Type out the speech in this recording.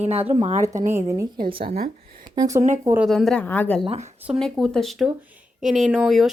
ಏನಾದರೂ ಮಾಡ್ತಾನೇ ಇದ್ದೀನಿ ಕೆಲಸನ. ನಂಗೆ ಸುಮ್ಮನೆ ಕೂರೋದು ಅಂದರೆ ಆಗಲ್ಲ. ಸುಮ್ಮನೆ ಕೂತಷ್ಟು ಏನೇನೋ.